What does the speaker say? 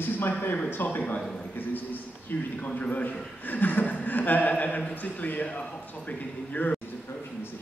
This is my favourite topic, by the way, because it's hugely controversial, and particularly a hot topic in Europe is approaching this issue.